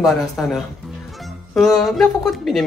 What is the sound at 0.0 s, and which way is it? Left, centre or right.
Speech, centre.